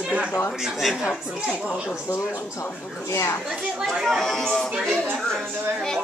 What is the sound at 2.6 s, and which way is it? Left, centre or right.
Speech, left.